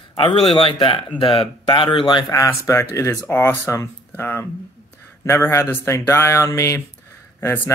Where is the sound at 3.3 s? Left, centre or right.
Left.